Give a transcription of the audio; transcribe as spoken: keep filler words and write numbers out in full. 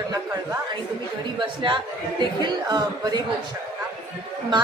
कळवा आणि तुम्ही घरी बसल्या देखील अ, बरे होऊ शकता.